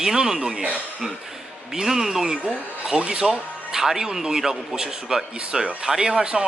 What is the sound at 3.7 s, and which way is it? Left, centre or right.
Speech, centre.